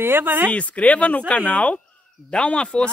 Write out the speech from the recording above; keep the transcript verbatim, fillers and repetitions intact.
Né? Se inscreva no canal, dá uma força.